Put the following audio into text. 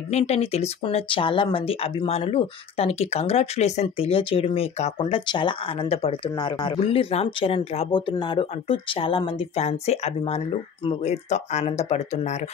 Pregnant అని తెలుసుకున్న చాలా మంది అభిమానులు తనకి కంగ్రాచులేషన్ తెలియచేయడమే కాకుండా చాలా ఆనందపడుతున్నారు. బుల్లి రామ్ చరణ్ రాబోతున్నాడు అంటూ చాలా మంది ఫ్యాన్సే అభిమానులు ఎంతో ఆనందపడుతున్నారు.